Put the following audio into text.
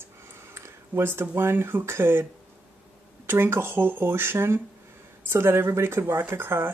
was the one who could drink a whole ocean so that everybody could walk across.